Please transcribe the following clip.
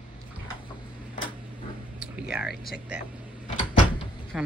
Yeah, I already checked that. From